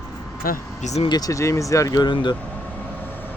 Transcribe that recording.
Heh, bizim geçeceğimiz yer göründü.